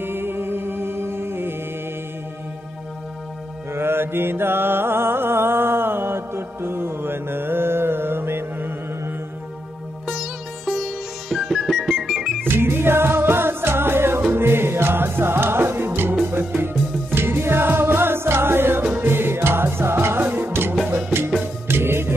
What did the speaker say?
රජිඳා තුටුවන මෙන්. සිරියාවාසාය උරේ ආසාවි භූපති, සිරියාවාසාය උරේ ආසාවි භූපති.